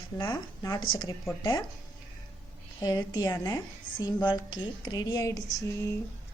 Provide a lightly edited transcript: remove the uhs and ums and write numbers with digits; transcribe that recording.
ஃபுல்லாக நாட்டு சர்க்கரை போட்ட ஹெல்த்தியான சீம்பால் கேக் ரெடி ஆயிடுச்சு.